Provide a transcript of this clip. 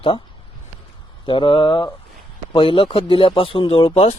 तर पहिलं खत दिल्यापासून जवळपास.